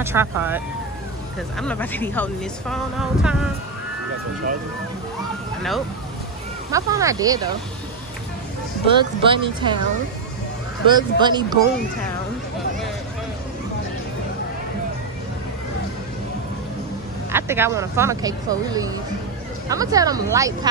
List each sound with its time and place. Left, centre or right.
0.0 s speech: centre
1.6 s speech: centre
6.7 s speech: centre
8.8 s speech: centre
10.9 s speech: centre
17.3 s speech: centre